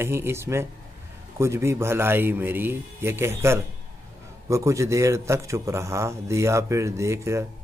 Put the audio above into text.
नहीं इसमें कुछ भी भलाई मेरी। ये कहकर वह कुछ देर तक चुप रहा। दिया फिर देख।